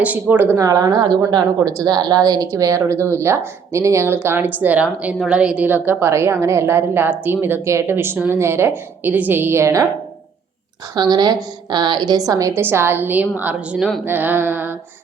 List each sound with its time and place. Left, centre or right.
0.0 s speech: right
0.5 s speech: right
0.9 s a woman's voice: right
1.3 s speech: right
5.1 s a woman's voice: centre
5.4 s a woman's voice: centre
5.6 s speech: right
10.9 s a woman's voice: right
11.7 s a woman's voice: right
12.5 s speech: right
14.0 s a sound: right